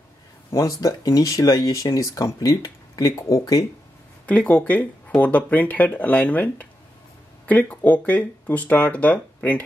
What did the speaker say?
Once the initialization is complete, click OK. Click OK for the printhead alignment. Click OK to start the print.